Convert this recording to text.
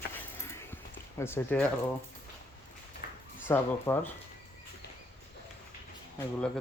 এই সাইডে আরও সাবউফার, এগুলোকে।